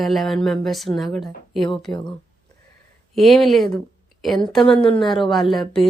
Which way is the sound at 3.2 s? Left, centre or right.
Centre.